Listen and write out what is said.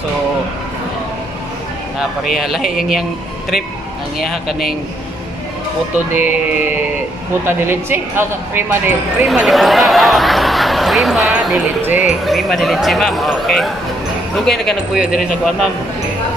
So na pareha lahi yang trip ang iyaha kaning puto de puta de leche. Ah, crema de puta. Oh, crema de leche. Crema de leche, ma'am. Okay. Dugay na ka nagpuyo diri sa kuan, ma'am?